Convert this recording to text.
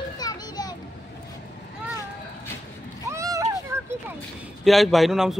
એ આ ભાઈનું નામ શું?